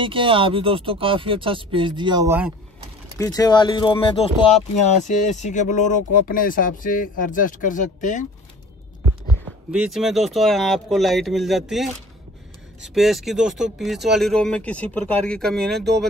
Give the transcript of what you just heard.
के यहाँ भी दोस्तों काफ़ी अच्छा स्पेस दिया हुआ है। पीछे वाली रो में दोस्तों आप यहाँ से एसी के ब्लोरो को अपने हिसाब से एडजस्ट कर सकते हैं। बीच में दोस्तों यहाँ आपको लाइट मिल जाती है। स्पेस की दोस्तों बीच वाली रो में किसी प्रकार की कमी नहीं। दो।